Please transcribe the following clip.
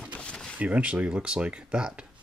Eventually looks like that.